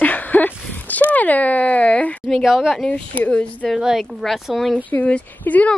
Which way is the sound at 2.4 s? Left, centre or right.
Centre.